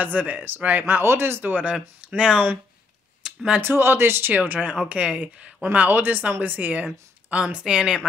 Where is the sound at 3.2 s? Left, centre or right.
Centre.